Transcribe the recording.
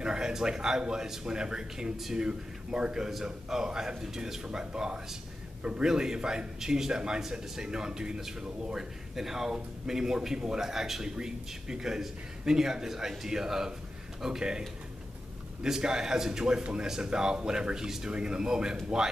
In our heads, like I was whenever it came to Marcoz of, oh, I have to do this for my boss. But really, if I change that mindset to say, no, I'm doing this for the Lord, then how many more people would I actually reach? Because then you have this idea of, okay, this guy has a joyfulness about whatever he's doing in the moment. Why